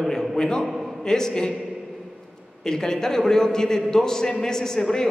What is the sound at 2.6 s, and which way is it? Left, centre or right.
A man's voice, centre.